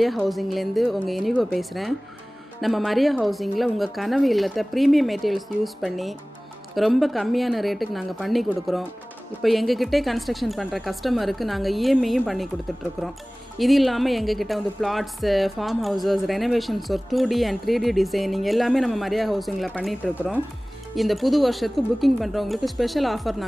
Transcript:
ஹவுசிங்லேருந்து உங்கள் இனிகோ பேசுகிறேன். நம்ம மரியா ஹவுசிங்கில் உங்கள் கனவு இல்லத்தை premium materials use பண்ணி ரொம்ப கம்மியான ரேட்டுக்கு நாங்கள் பண்ணி கொடுக்குறோம். இப்போ எங்ககிட்டே கன்ஸ்ட்ரக்ஷன் பண்ணுற கஸ்டமருக்கு நாங்கள் இஎம்ஐயும் பண்ணி கொடுத்துட்ருக்குறோம். இது இல்லாமல் எங்ககிட்ட வந்து plots, farm houses, renovations, ஒரு 2D and 3D designing எல்லாமே நம்ம மரியா ஹவுசிங்கில் பண்ணிகிட்ருக்குறோம். இந்த புது வருஷத்துக்கு புக்கிங் பண்ணுறவங்களுக்கு ஸ்பெஷல் ஆஃபர்.